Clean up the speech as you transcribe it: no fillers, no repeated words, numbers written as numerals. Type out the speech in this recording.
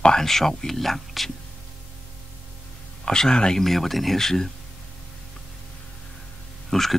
Og han sov i lang tid. Og så er der ikke mere på den her side. Nu skal